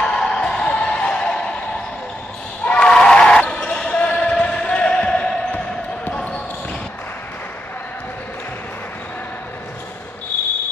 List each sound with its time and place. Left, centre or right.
0.0 s music: centre
2.6 s basketball bounce: centre
6.0 s a sound: left